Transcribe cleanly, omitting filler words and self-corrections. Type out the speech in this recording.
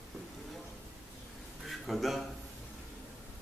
Шкода.